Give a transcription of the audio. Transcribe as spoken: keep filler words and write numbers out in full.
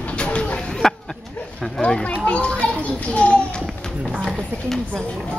Very good. Uh, the second is uh,